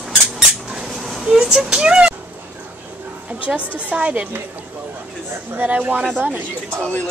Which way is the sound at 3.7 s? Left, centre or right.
Right.